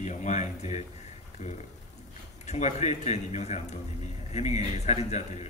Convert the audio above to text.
영화에 이제 그 총괄 크리에이터인 임영세 감독님이 헤밍웨이 살인자들.